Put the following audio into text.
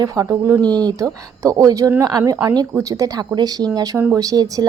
ফটোগুলো নিয়ে নিত। তো ওই জন্য আমি অনেক উঁচুতে ঠাকুরের সিংহাসন বসিয়েছিলাম।